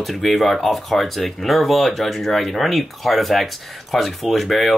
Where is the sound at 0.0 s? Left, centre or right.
Centre.